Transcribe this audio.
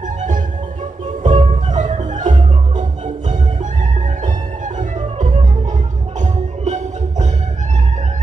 (no speech)